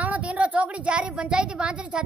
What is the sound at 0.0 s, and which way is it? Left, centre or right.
A woman's voice, right.